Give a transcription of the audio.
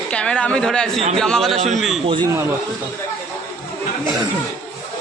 Camera আমি ধরে আছি, তুই আমার কথা শুনবি। পোজিং মারবো একটা।